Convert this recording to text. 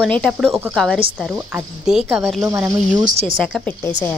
కొనేటప్పుడు ఒక కవర్ ఇస్తారు, అదే కవర్లో మనము యూజ్ చేశాక పెట్టేసేయాలి.